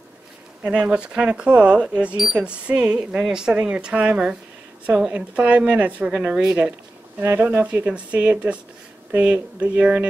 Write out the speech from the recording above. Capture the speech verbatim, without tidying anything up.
And then what's kind of cool is you can see, then you're setting your timer. So in five minutes we're gonna read it. And I don't know if you can see it, just the, the urine.